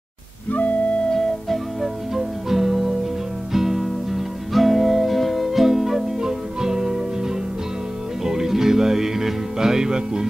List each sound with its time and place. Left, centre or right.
0.5 s music: left
1.8 s music: centre
8.2 s music: centre